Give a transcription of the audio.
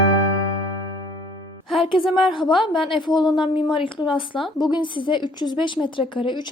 Herkese merhaba, ben Efeoğlu'ndan Mimar İlknur Aslan. Bugün size 305 metrekare 3